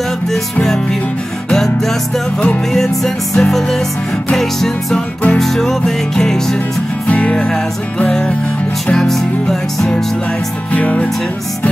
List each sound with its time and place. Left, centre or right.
1.5 s music: centre
7.1 s music: left
8.8 s music: centre
10.7 s music: left